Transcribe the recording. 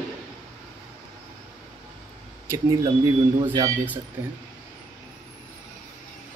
कितनी लंबी विंडोज़ है आप देख सकते हैं।